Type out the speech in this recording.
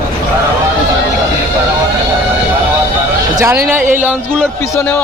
জানি না এই লঞ্চগুলোর পিছনেও।